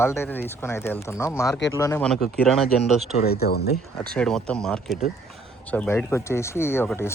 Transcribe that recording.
Salt అయితే తీసుకొని అయితే వెళ్తున్నాం. మార్కెట్లోనే మనకు కిరాణా జనరల్ స్టోర్ అయితే ఉంది. అటు సైడ్ మొత్తం మార్కెట్. సో బయటకు వచ్చేసి ఒకటి.